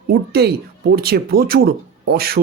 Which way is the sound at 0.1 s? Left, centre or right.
Right.